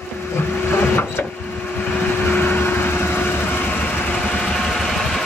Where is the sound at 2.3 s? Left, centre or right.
Left.